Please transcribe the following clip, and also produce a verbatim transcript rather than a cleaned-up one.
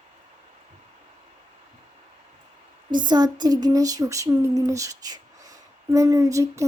Bir saattir güneş yok. Şimdi güneş açıyor. Ben ölecekken.